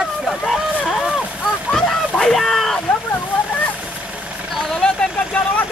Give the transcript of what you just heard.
अरे भैया ये बुढ़वा रे। अगला तनका जरवा।